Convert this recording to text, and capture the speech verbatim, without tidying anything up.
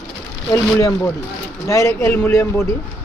Aluminium body, direct aluminium body.